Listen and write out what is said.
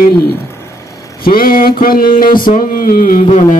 في كل سنبلة.